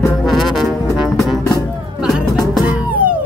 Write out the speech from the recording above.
(no speech)